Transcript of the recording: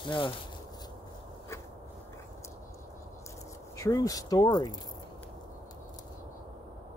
Now, true story.